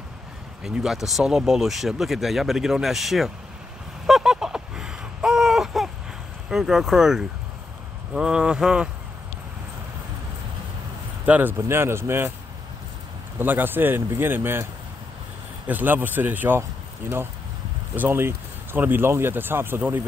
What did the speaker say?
And you got the solo bolo ship. Look at that. Y'all better get on that ship. Oh, it got crazy. Uh-huh. That is bananas, man. But like I said in the beginning, man, it's levels to this, y'all. You know, it's going to be lonely at the top, so don't even.